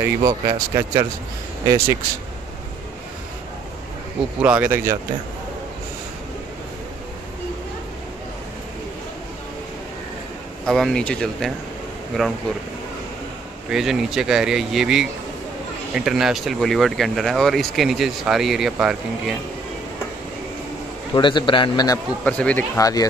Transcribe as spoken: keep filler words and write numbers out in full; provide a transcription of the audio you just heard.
Reebok है, Skechers, ए six, वो पूरा आगे तक जाते हैं। अब हम नीचे चलते हैं ग्राउंड फ्लोर पे। तो ये जो नीचे का एरिया ये भी इंटरनेशनल बॉलीवुड के अंडर है और इसके नीचे सारी एरिया पार्किंग की है। थोड़े से ब्रांड मैंने आपको ऊपर से भी दिखा दिया।